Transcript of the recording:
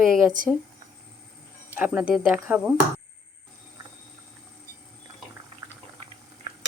হয়ে গেছে, আপনাদের দেখাবো।